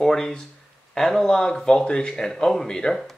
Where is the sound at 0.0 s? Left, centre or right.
Centre.